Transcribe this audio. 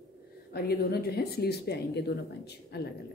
और ये दोनों जो है स्लीव्स पे आएंगे, दोनों पंच अलग अलग।